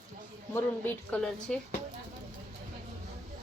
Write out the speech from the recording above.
Maroon bit colour છે.